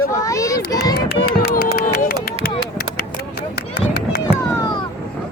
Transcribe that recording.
Hayır, görmüyor. Görmüyor.